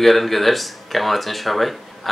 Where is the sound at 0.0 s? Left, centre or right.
Centre.